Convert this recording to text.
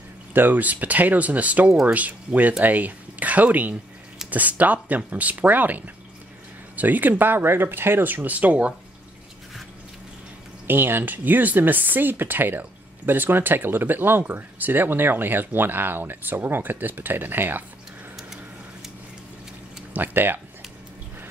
Those potatoes in the stores with a coating to stop them from sprouting. So you can buy regular potatoes from the store and use them as seed potato, but it's going to take a little bit longer. See, that one there only has one eye on it, so we're going to cut this potato in half. Like that.